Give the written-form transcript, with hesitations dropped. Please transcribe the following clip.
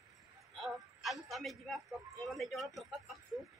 ଆଗକୁ ଆମେ ଯିବା ମାନେ ଜଳପ୍ରପାତ ପାଖକୁ।